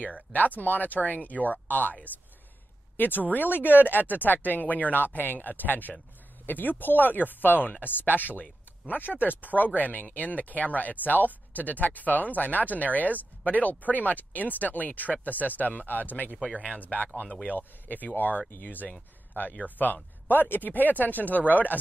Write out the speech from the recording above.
Here, that's monitoring your eyes. It's really good at detecting when you're not paying attention. If you pull out your phone, especially, I'm not sure if there's programming in the camera itself to detect phones. I imagine there is, but it'll pretty much instantly trip the system to make you put your hands back on the wheel if you are using your phone. But if you pay attention to the road, as